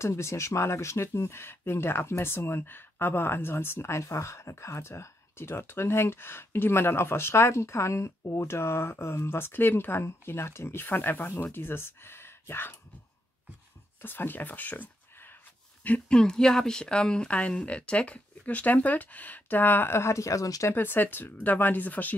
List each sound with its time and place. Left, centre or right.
0.0 s speech: left
11.2 s speech: left
11.5 s speech: left
14.0 s speech: left
16.1 s speech: centre; by 19.9 s left
19.9 s speech: left
20.7 s speech: left